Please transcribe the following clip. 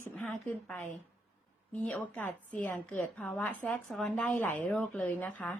25 ขึ้นไป มีโอกาสเสี่ยงเกิดภาวะแทรกซ้อนได้หลายโรคเลยนะคะ